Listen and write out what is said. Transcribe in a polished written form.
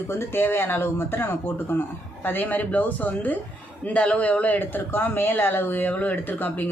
இதுக்கு வந்து தேவையான அளவு மாத்திரம் நம்ம போட்டுக்கணும். அதே மாதிரி ப்ளவுஸ் வந்து இந்த அளவு எவ்வளோ எடுத்திருக்கோம், மேல் அளவு எவ்வளோ எடுத்திருக்கோம் அப்படிங்கிற.